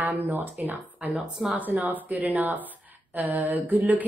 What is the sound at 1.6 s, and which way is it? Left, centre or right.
A woman's voice, right.